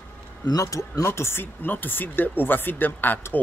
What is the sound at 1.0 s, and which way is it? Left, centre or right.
Speech, left.